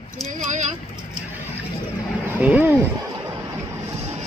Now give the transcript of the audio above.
กินน้อยๆนะ